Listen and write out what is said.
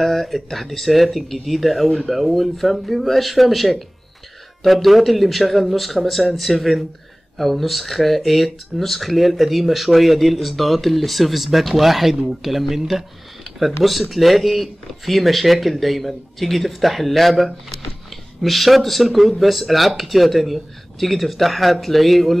التحديثات الجديدة أول بأول، فمبيبقاش فيها مشاكل. طب دلوقتي اللي مشغل نسخة مثلا 7 أو نسخة 8، النسخ اللي هي القديمة شوية دي، الإصدارات اللي service pack 1 والكلام من ده، فتبص تلاقي في مشاكل دايما. تيجي تفتح اللعبة، مش شرط Silkroad بس، ألعاب كتيرة تانية، تيجي تفتحها تلاقيه يقول.